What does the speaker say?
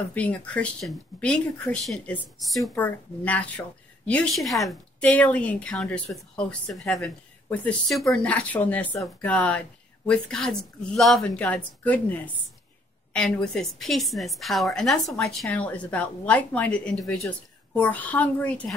Of being a Christian. Being a Christian is supernatural. You should have daily encounters with the hosts of heaven, with the supernaturalness of God, with God's love and God's goodness, and with his peace and his power. And that's what my channel is about, like-minded individuals who are hungry to